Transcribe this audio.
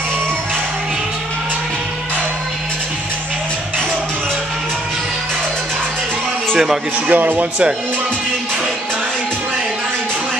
Tim, I'll get you going in 1 second.